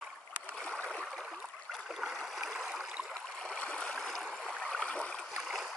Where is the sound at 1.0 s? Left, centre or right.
Centre.